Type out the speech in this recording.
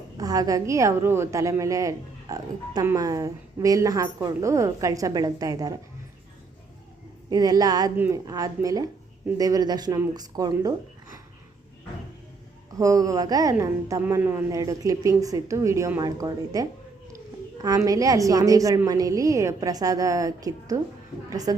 ಹಾಗಾಗಿ ಅವರು ತಲೆ ಮೇಲೆ ತಮ್ಮ ವೇಲ್ನ ಹಾಕ್ಕೊಂಡು ಕಳಶ ಬೆಳಗ್ತಾ ಇದ್ದಾರೆ. ಇದೆಲ್ಲ ಆದಮೇಲೆ ದೇವರ ದರ್ಶನ ಮುಗಿಸ್ಕೊಂಡು ಹೋಗುವಾಗ ನನ್ನ ತಮ್ಮನ ಒಂದೆರಡು ಕ್ಲಿಪ್ಪಿಂಗ್ಸ್ ಇತ್ತು, ವಿಡಿಯೋ ಮಾಡ್ಕೊಂಡಿದ್ದೆ. ಆಮೇಲೆ ಅಲ್ಲಿ ಸ್ವಾಮಿಗಳ ಮನೇಲಿ ಪ್ರಸಾದ ಕಿತ್ತು ಪ್ರಸಾದ.